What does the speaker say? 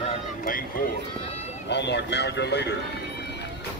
Lane 4. Hallmark now your leader.